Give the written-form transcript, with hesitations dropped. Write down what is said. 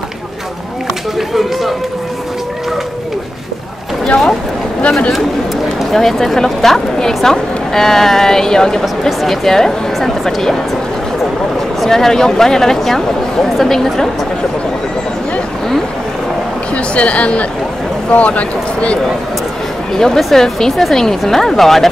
Ja, vem är du? Jag heter Charlotta Eriksson. Jag jobbar som pressekreterare på Centerpartiet. Så jag är här och jobbar hela veckan, nästan dygnet runt. Och hur ser en vardag ut för dig? I jobbet så finns det nästan ingenting som är vardag.